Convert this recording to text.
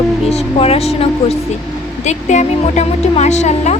24, পড়াশোনা করছি। দেখতে আমি মোটামুটি মাশাল্লাহ।